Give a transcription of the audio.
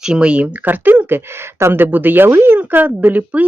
Ці мої картинки, там, де буде ялинка, доліпити.